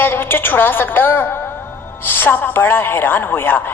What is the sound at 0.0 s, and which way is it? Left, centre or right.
Speech, left.